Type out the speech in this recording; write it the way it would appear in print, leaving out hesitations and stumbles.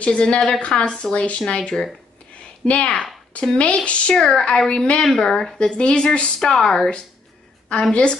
Which is another constellation I drew. Now, to make sure I remember that these are stars, I'm just